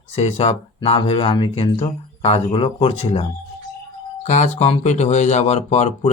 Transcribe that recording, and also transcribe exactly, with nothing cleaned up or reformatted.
সেই সব না ভেবে আমি কিন্তু কাজগুলো করছিলাম। কাজ কমপ্লিট হয়ে যাওয়ার পর পুরো।